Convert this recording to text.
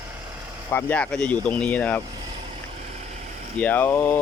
ความยากก็จะอยู่ตรงนี้นะครับ เดี๋ยว